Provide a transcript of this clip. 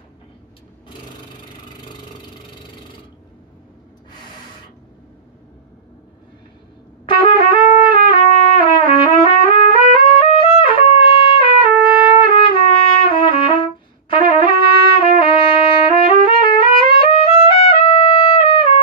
(no speech)